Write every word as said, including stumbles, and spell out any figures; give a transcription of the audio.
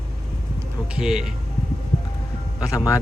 โอเค เราสามารถ